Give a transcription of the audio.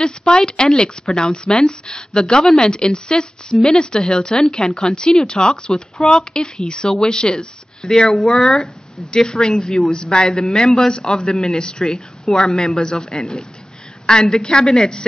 Despite NLIC's pronouncements, the government insists Minister Hylton can continue talks with CROC if he so wishes. There were differing views by the members of the ministry who are members of NLIC. And the cabinet